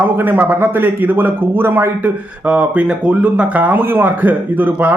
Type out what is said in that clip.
കാമുകനെ മരണത്തിലേക്ക് ഇതുപോലെ ക്രൂരമായിട്ട് പിന്നെ കൊല്ലുന്ന കാമുകിമാർക്ക് ഇതൊരു.